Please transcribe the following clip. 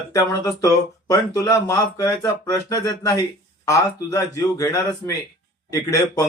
सत्या म्हणत असतो, पण तुला माफ करायचा प्रश्नच येत नाही, आज तुझा जीव घेणारच मी. इकडे.